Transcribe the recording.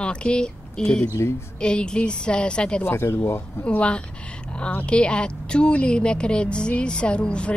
OK. Quelle église? L'église Saint-Édouard. Saint-Édouard. Ouais. OK. À tous les mercredis, ça rouvrait.